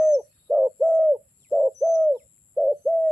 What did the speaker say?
(no speech)